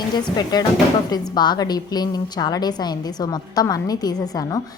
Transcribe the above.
చేసి పెట్టేయడం తప్ప ఫ్రిడ్జ్ బాగా డీప్ క్లీనింగ్ చాలా డేస్ అయింది. సో మొత్తం అన్నీ తీసేసాను.